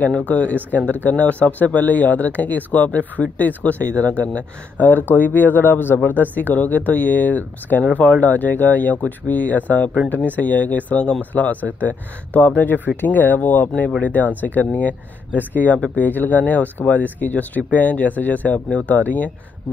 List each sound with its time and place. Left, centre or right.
0.0 s speech: left
6.3 s speech: left